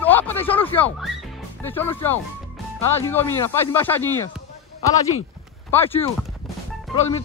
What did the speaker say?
Opa, deixou no chão. Deixou no chão. Aladim domina, faz embaixadinhas. Aladim, partiu. Próximo.